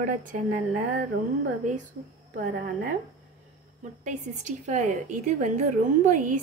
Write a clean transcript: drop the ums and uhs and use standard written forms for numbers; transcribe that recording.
சேனலில் ரொம்பவே சூப்பரான முட்டை 65. இது வந்து ரொம்ப ஈஸி.